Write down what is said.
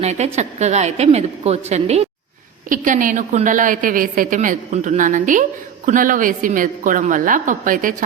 అయితే చక్కగా అయితే మెదుపుకోవచ్చండి. ఇక నేను కుండలో అయితే వేసి అయితే మెదుపుకుంటున్నానండి. కుండలో వేసి మెదుపుకోవడం వల్ల పప్పు అయితే